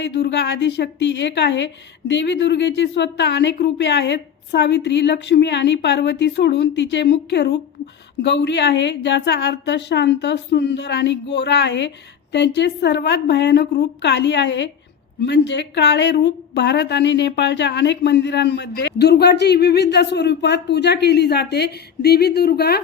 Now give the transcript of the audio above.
दुर्गा आदिशक्ती एक आहे. देवी दुर्गेची स्वतः अनेक रूपे आहेत. सावित्री, लक्ष्मी आणि पार्वती सोडून तिचे मुख्य रूप गौरी आहे, ज्याचा अर्थ शांत, सुंदर आणि गोरा आहे. त्यांचे सर्वात भयानक रूप काली आहे, म्हणजे काळे रूप. भारत आणि नेपाळच्या अनेक मंदिरांमध्ये दुर्गाची विविध स्वरूपात पूजा केली जाते. देवी दुर्गा.